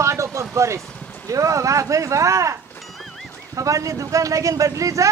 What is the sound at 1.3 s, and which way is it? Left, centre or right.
Speech, right.